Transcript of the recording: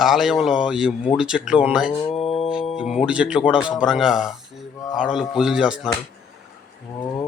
ఆలయంలో ఈ మూడు చెట్లు ఉన్నాయి. ఈ మూడు చెట్లు కూడా శుభ్రంగా ఆడవాళ్ళు పూజలు చేస్తున్నారు.